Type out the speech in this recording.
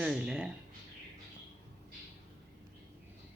Şöyle.